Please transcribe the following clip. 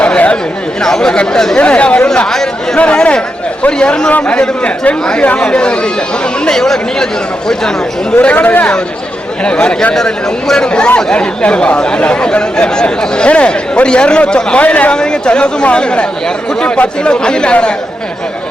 அவ்வளவு கட்டாது. ஒரு 200 ரூபா முடியாது. செங்குட்டி வாங்க முடியாது அப்படி. முன்ன எவ்வளவு நீங்களே சொல்லுங்க. நான் போய் சொன்னா உங்க ஊரே கடை அவரு கேட்டாரா இல்லையா? உங்க ஊரே கொடுக்காம. ஏனே, ஒரு 200 கோயிலுக்கு வாங்குறீங்க, சந்தோஷமா வாங்குறேன். குட்டி 10 கிலோ குட்டி.